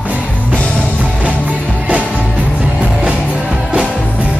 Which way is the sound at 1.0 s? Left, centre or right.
Right.